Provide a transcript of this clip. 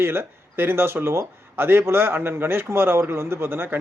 தெரியல, தெரிந்தால் சொல்லுவோம். அதே போல் அண்ணன் கணேஷ்குமார் அவர்கள் வந்து பார்த்தீங்கன்னா.